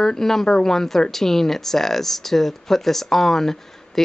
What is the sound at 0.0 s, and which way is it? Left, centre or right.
Speech, centre.